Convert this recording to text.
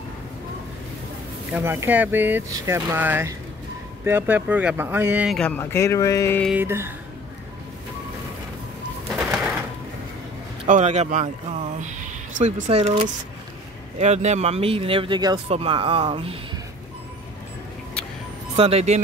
Got my cabbage, got my bell pepper, got my onion, got my Gatorade. Oh, and I got my sweet potatoes, and then my meat and everything else for my Sunday dinner.